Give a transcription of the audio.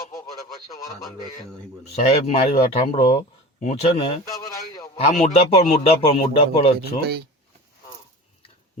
આપવો પડે, પછી મારે બંધ. સાહેબ, મારી વાત સાંભળો. હું છે ને મુદ્દા પર આવી જાઓ. હા, મુદ્દા પર જ છું.